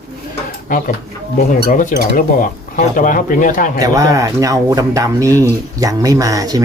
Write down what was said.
เอากับบ่ฮู้ดอกมันสิออกหรือบ่ออกเฮาแต่ว่าเฮาเป็นแนวทางให้ แต่ว่าเงาดำๆนี่ยังไม่มาใช่ไหม